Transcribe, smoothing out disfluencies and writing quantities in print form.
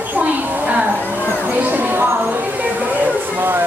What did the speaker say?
Point, they should be all look at your face.